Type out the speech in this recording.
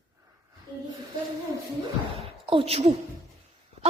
여기 떨어지면 죽는 거야. 어, 죽어. 아,